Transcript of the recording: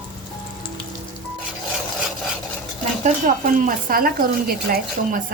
नंतर जो आपण मसाला करून घेतलाय तो मसाला.